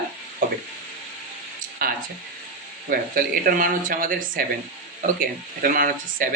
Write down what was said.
হবে। আচ্ছা, তাহলে এটার মান হচ্ছে আমাদের 7। ওকে, এটার মান হচ্ছে 7।